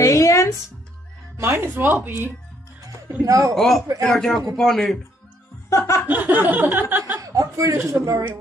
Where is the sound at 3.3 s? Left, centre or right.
Right.